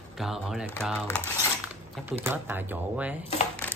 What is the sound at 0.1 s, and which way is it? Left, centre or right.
Speech, centre.